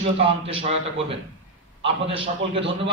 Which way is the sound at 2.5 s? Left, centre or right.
Centre.